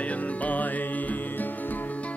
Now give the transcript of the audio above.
And by.